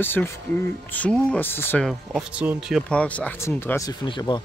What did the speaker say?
Bisschen früh zu, das ist ja oft so in Tierparks. 18:30 Uhr finde ich aber